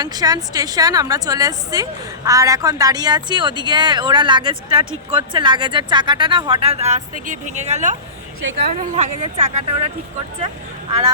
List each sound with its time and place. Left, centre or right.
0.0 s a woman's voice: centre